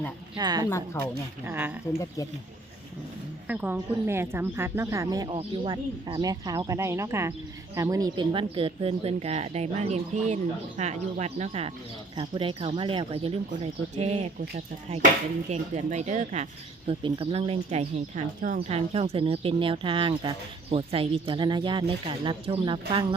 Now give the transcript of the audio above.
ค่ะ มันมาเข่าเนี่ย ค่ะ 0 กับ 7เนี่ย ทางของคุณแม่สัมผัสเนาะค่ะ แม่ออกอยู่วัดค่ะ แม่ขาวก็ได้เนาะค่ะ ค่ะ มื้อนี้เป็นวันเกิดเพิ่น เพิ่นก็ได้มาเลี้ยงเพลพระอยู่วัดเนาะค่ะ ค่ะ ผู้ใดเข้ามาแล้วก็อย่าลืมกดไลค์กดแชร์กด Subscribe กดกระดิ่งแจ้งเตือนไว้เด้อค่ะ เพื่อเป็นกำลังแรงใจให้ทางช่อง ทางช่องเสนอเป็นแนวทางก็โปรดใส่วิจารณญาณในการรับชมรับฟังเนาะ